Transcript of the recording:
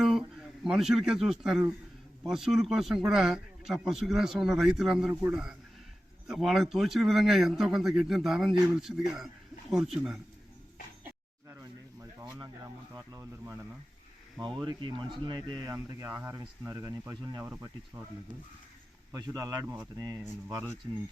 మనుషులకే చూస్తున్నారు, పశువుల కోసం కూడా ఇట్లా పశుగ్రాసం ఉన్న రైతులందరూ కూడా వాళ్ళకి తోచిన విధంగా ఎంతో కొంత గడ్డిని దానం చేయవలసిందిగా కోరుచున్నాను. నమస్కారం అండి. మాది పవన్లం గ్రామం, తోట్లవల్లూరు మండలం. మా ఊరికి మనుషులను అయితే అందరికీ ఆహారం ఇస్తున్నారు, కానీ పశువులను ఎవరు పట్టించుకోవట్లేదు. పశువులు అల్లాడిపోతున్నాయి వరద వచ్చింది.